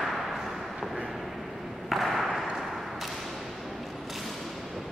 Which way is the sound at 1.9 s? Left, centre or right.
Centre.